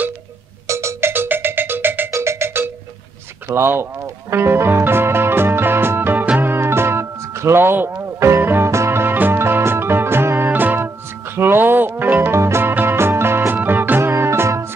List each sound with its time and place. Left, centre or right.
0.7 s music: right
1.1 s music: right
2.0 s music: right
8.0 s music: right